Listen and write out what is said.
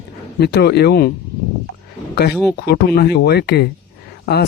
મિત્રો, એવું કહેવું ખોટું નહીં હોય કે આ